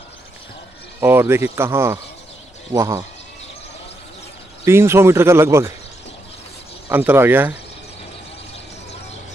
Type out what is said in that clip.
और देखिए कहाँ वहाँ 300 मीटर का लगभग अंतर आ गया है।